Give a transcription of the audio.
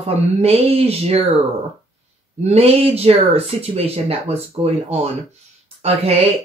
A major, major situation that was going on. Okay.